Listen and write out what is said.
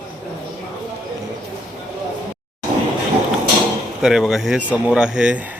तर हे बघा, हे समोर आहे.